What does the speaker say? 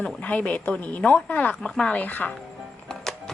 นุนให้เบสตัวนี้เนาะน่ารักมากๆเลยค่ะ